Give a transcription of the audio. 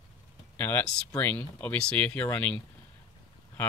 Now that spring, obviously if you're running